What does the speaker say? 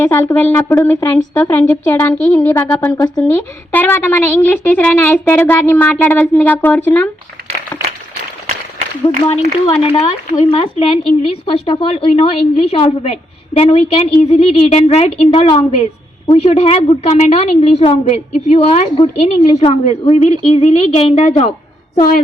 దేశాలకు వెళ్ళినప్పుడు మీ ఫ్రెండ్స్తో ఫ్రెండ్షిప్ చేయడానికి హిందీ బాగా పనికొస్తుంది. తర్వాత మన ఇంగ్లీష్ టీచర్ అయిన ఎస్తేరు గారిని మాట్లాడవలసిందిగా కోరుచున్నాం. Good morning to one and all. We must learn English. First of all, we know English alphabet. Then we can easily read and write in the language. We should have good command on English language. If you are good in English language, we will easily gain the job. So I